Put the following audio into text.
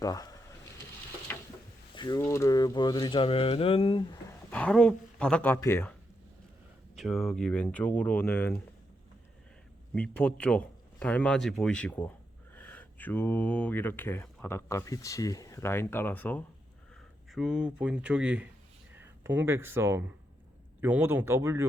View를 보여드리자면은 바로 바닷가 앞이에요. 저기 왼쪽으로는 미포 쪽 달맞이 보이시고 쭉 이렇게 바닷가 비치 라인 따라서 쭉 보이는 저기 동백섬 용호동 W.